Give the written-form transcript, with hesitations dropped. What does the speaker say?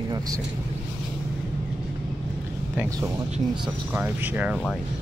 York City. Thanks for watching. Subscribe, share, like.